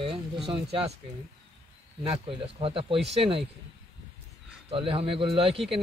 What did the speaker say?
249 के ना कैलस, कहता पैसे नहीं खे। तले हम एगो लड़की के।